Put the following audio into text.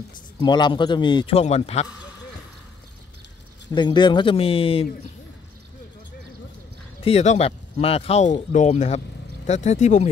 หมอลำเขาจะมีช่วงวันพัก 1 เดือนเขาจะมี ที่จะต้องแบบมาเข้าโดมนะครับถ้าที่ผม